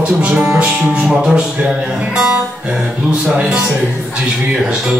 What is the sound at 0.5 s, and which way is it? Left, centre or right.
Music, centre.